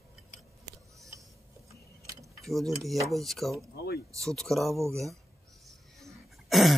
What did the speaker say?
Fuse उठ गया भाई इसका, स्विच खराब हो गया।